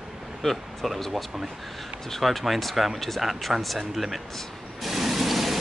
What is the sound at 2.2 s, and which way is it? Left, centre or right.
Speech, centre.